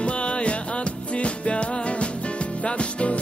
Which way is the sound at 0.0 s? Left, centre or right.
Left.